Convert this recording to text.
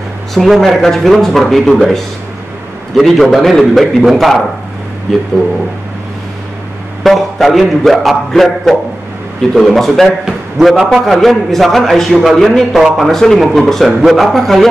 Semua merek kaca film seperti itu guys. Jadi jawabannya lebih baik dibongkar gitu. Toh kalian juga upgrade kok gitu loh. Maksudnya buat apa kalian, misalkan ICO kalian nih tolak panasnya 50%, buat apa kalian